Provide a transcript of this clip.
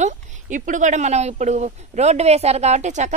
ఇప్పుడు కూడా మనం ఇప్పుడు రోడ్డు వేశారు కాబట్టి చక్కగా.